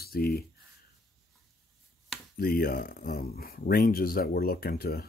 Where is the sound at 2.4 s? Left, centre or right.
Left.